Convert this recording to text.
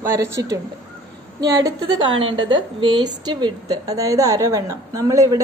വരച്ചിട്ടുണ്ട്. ഇനി അടുത്തത് കാണേണ്ടത് വേസ്റ്റ് വിഡ്ത്ത്, അതായത് അരവണ്ണം. നമ്മളിവിടെ